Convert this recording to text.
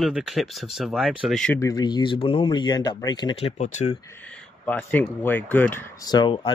All of the clips have survived, so they should be reusable. Normally you end up breaking a clip or two, but I think we're good. So